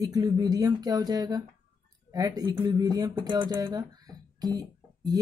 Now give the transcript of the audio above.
Equilibrium क्या हो जाएगा, एट इक्विलिब्रियम पे क्या हो जाएगा कि ये।